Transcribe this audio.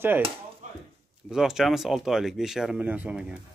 Buzoqchamiz 6 oylik, 5,5 million so'm ekan.